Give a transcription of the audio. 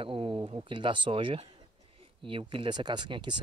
O quilo da soja. E o quilo dessa casquinha aqui,